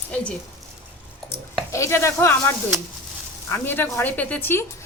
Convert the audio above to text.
এই যে এইটা দেখো আমার দই, আমি এটা ঘরে পেতেছি।